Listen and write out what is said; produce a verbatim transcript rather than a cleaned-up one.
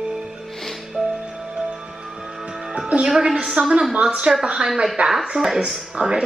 You were gonna summon a monster behind my back? Is already.